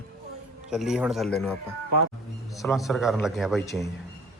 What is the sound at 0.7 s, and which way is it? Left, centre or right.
Speech, centre.